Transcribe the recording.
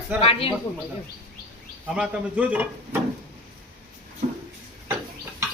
સરસ, મસ્ત મજા. હમણાં તમે જોજો.